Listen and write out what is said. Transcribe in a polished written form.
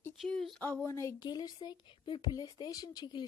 200 abone gelirsek bir PlayStation çekilişi.